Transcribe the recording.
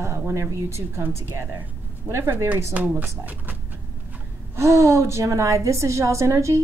Whenever you two come together. Whatever very soon looks like. Oh, Gemini, this is y'all's energy.